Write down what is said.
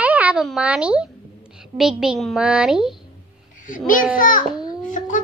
I have a money, big big money. Bisa. Money.